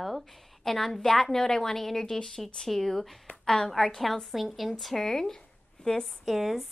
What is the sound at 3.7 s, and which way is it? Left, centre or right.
A woman's voice, centre.